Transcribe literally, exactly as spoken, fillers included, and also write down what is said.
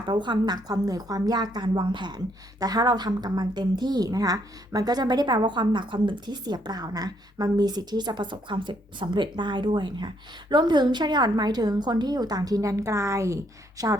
แปลว่าความหนักความเหนื่อยความยากการวางแผน แต่ถ้าเราทำกับมันเต็มที่นะคะ มันก็จะไม่ได้แปลว่าความหนักความเหนื่อยที่เสียเปล่านะ มันมีสิทธิ์ที่จะประสบความสำเร็จได้ด้วยนะคะ รวมถึง Chariot หมายถึงคนที่อยู่ต่างถิ่นแดนไกล ชาว